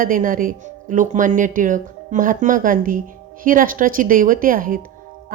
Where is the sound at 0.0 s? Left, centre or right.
Right.